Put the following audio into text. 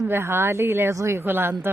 Ve haliyle duygulandım.